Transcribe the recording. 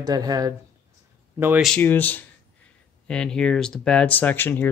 That had no issues. And here's the bad section.